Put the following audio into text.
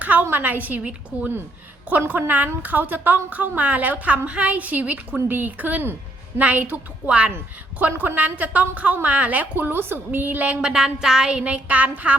เข้ามาในชีวิตคุณ คนคนนั้นเขาจะต้องเข้ามาแล้วทำให้ชีวิตคุณดีขึ้นในทุกๆวัน คนคนนั้นจะต้องเข้ามาและคุณรู้สึกมีแรงบันดาลใจในการท